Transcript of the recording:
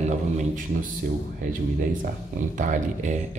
Novamente no seu Redmi 10A. O entalhe é